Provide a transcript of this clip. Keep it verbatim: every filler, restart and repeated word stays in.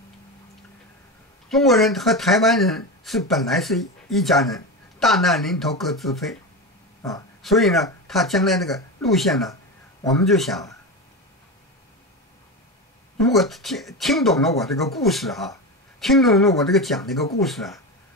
中国人和台湾人是本来是一家人，大难临头各自飞，啊，所以呢，他将来这个路线呢，我们就想，如果听听懂了我这个故事哈，听懂了我这个讲这个故事啊。